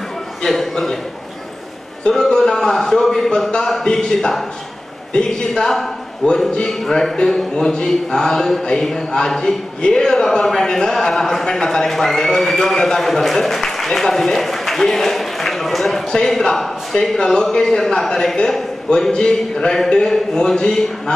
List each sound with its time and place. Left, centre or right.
0.4 s a man's voice: centre
2.0 s a man's voice: centre